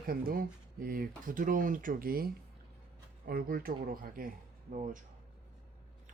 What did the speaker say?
편도 이 부드러운 쪽이 얼굴 쪽으로 가게 넣어줘.